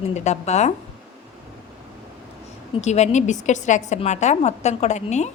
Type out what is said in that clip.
డబ్బా. ఇంక ఇవన్నీ బిస్కెట్స్ ర్యాక్స్ అనమాట. మొత్తం కూడా అన్నీ.